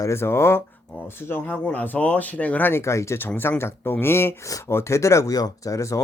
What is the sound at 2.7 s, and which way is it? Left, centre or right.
Speech, left.